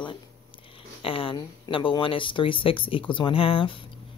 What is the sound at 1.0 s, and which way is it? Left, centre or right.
Speech, centre.